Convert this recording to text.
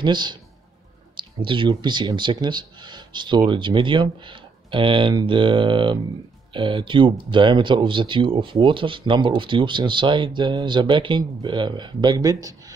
What is your PCM thickness, storage medium, and tube diameter of the tube of water, number of tubes inside the backbed.